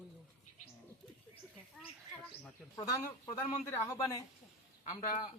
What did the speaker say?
প্রধানমন্ত্রীর আহ্বানে আমরা।